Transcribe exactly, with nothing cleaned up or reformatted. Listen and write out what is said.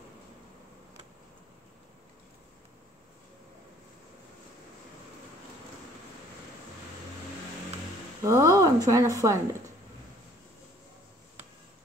Oh, I'm trying to find it.